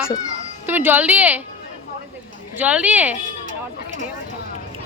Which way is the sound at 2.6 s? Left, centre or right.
Centre.